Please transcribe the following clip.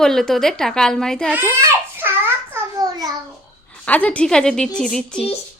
বললো তোদের টাকা আলমারিতে আছে? আচ্ছা ঠিক আছে, দিচ্ছি দিচ্ছি।